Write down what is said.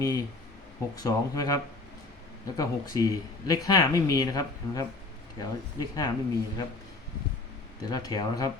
มี 62 ใช่ไหมครับ แล้วก็ 64 เลข 5 ไม่มีนะครับเห็นไหมครับ แถวเลข 5 ไม่มีนะครับ แต่ละแถวนะครับ